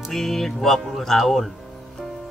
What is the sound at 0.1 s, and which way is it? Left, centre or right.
Speech, centre.